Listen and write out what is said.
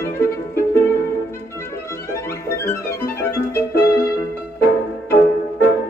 (no speech)